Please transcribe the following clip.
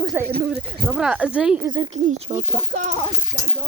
Jedną. Dobra, zerknijcie o to. Kokoska.